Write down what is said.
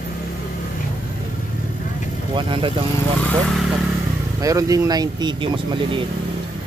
100 ang 1/4. Mayroon ding 90 yung mas maliliit.